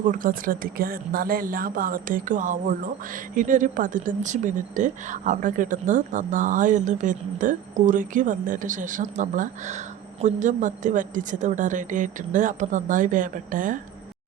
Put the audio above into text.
കൊടുക്കാൻ ശ്രദ്ധിക്കുക, എന്നാലേ എല്ലാ ഭാഗത്തേക്കും ആവുള്ളൂ. ഇനി ഒരു 15 മിനിറ്റ് അവിടെ കിടന്ന് നന്നായി ഒന്ന് വെന്ത് കുറുകി വന്നതിന് ശേഷം നമ്മൾ കുഞ്ഞൻ മത്തി വറ്റിച്ചത് ഇവിടെ റെഡി ആയിട്ടുണ്ട്. അപ്പോൾ നന്നായി വേവട്ടെ.